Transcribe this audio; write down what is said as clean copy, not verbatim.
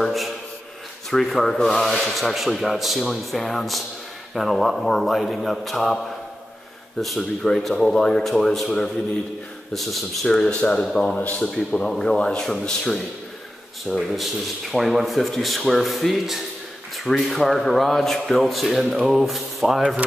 Three-car garage. It's actually got ceiling fans and a lot more lighting up top. This would be great to hold all your toys, whatever you need. This is some serious added bonus that people don't realize from the street. So this is 2150 square feet, three-car garage built in 05 or